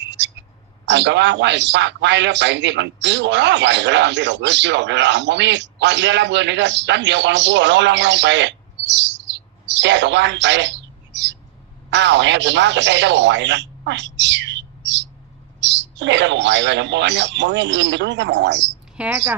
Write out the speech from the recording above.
อันก็ว่า ว่าพายเรือไปจังซี่มันคือบ่เนาะ ว่าก็แล้วจังซี่ดอก คือดอก บ่มีพายเรือลำอื่นนี่ก็ลำเดียวของหลวงปู่ ลองไป แกก็ว่านไป อ้าว แหขึ้นมาก็ได้แต่บักหอยนะ ได้แต่บักหอยว่าบ่ อันเนี้ยบ่มีอันอื่นก็มีแต่บักหอย แหก็